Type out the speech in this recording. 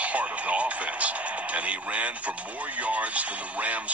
Part of the offense, and he ran for more yards than the Rams.